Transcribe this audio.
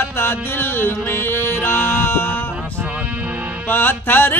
था दिल मेरा, पत्थर।